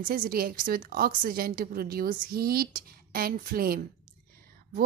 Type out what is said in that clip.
Reacts with oxygen to produce heat and flame.